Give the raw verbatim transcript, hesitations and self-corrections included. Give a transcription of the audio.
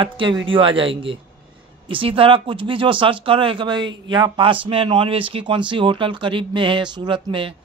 के वीडियो आ जाएंगे। इसी तरह कुछ भी जो सर्च कर रहे हैं कि भाई यहाँ पास में नॉन वेज की कौन सी होटल करीब में है सूरत में।